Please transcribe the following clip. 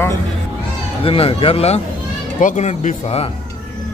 இது என்ன Kerala coconut FIFA?